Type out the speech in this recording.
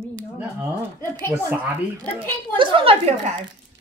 Nuh-uh. The pink Wasabi? The pink ones. This one might be okay.